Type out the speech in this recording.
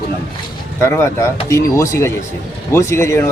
తర్వాత దీన్ని ఓసీగా చేసేది. ఓసీగా చేయడం.